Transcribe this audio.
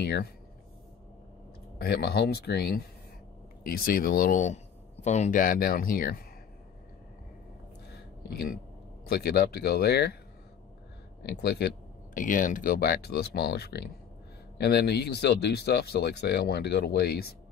Here, I hit my home screen. You see the little phone guy down here. You can click it up to go there and click it again to go back to the smaller screen. And then you can still do stuff. So like say I wanted to go to Waze.